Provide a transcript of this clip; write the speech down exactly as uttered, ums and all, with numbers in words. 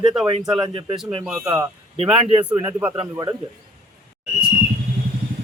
బాధ్యత వహించాలని చెప్పేసి మేము ఒక డిమాండ్ చేస్తూ వినతి పత్రం ఇవ్వడం జరిగింది.